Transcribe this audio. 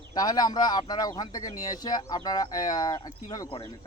তাহলে আমরা আপনারা ওখান থেকে নিয়ে এসে আপনারা কিভাবে করেন এটা?